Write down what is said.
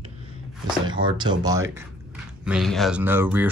It's a hardtail bike, meaning it has no rear